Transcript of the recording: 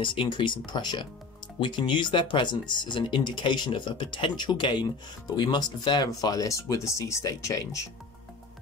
This increase in pressure. We can use their presence as an indication of a potential gain, but we must verify this with the sea state change.